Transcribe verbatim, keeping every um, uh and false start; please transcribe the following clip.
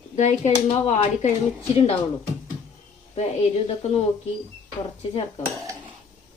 ഇതായി കഴിയുമ്പോൾ വാടി കഴിയുമ്പോൾ ഇച്ചിരി ഉണ്ടാവുള്ളൂ. ഇപ്പം എരിവ് ഇതൊക്കെ നോക്കി കുറച്ച് ചേർക്കാവുള്ളൂ.